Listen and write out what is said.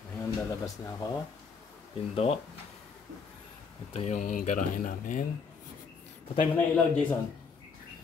Ngayon, lalabas na ako. Pinto. Ito yung garahe namin. Patay mo na ilaw, Jason.